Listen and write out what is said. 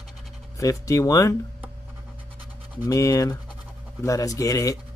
51. Man, let us get it.